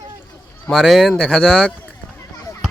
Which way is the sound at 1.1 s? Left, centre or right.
Centre.